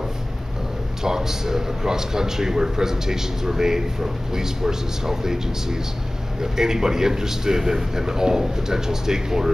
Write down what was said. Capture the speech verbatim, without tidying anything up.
Uh, talks uh, across country where presentations were made from police forces, health agencies, you know, anybody interested, and, and all potential stakeholders.